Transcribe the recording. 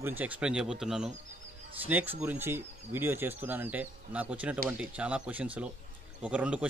గురించి ఎక్స్ప్లెయిన్ చేయబోతున్నాను. స్నేక్స్ గురించి వీడియో చేస్తున్నానంటే నాకు వచ్చినటువంటి చాలా క్వశ్చన్స్లో ఒక రెండు.